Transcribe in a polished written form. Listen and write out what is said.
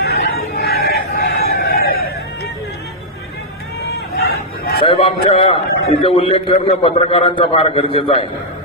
साहेब, आमच्या इथे उल्लेख करणं पत्रकारांचा फार गरजेचं आहे.